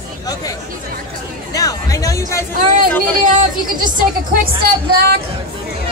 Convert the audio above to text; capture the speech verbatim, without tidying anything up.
Okay. Now, I know you guys are All right, media, if you could just take a quick step back.